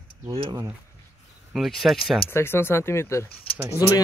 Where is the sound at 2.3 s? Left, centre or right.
Left.